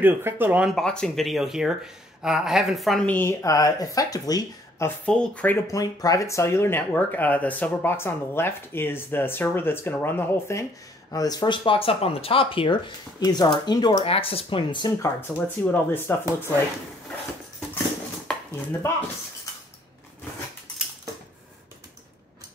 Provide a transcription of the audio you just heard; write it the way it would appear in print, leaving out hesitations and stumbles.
Do a quick little unboxing video here. I have in front of me, effectively, a full Cradlepoint private cellular network. The silver box on the left is the server that's going to run the whole thing. This first box up on the top here is our indoor access point and SIM card. So let's see what all this stuff looks like in the box.